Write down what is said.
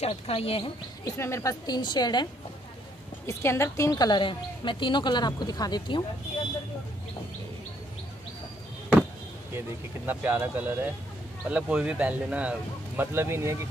Shirt का ये है, इसमें मेरे पास 3 शेड है, इसके अंदर 3 कलर हैं। मैं तीनों कलर आपको दिखा देती हूँ। ये देखिए कितना प्यारा कलर है, मतलब कोई भी पहन लेना, मतलब ही नहीं है कि।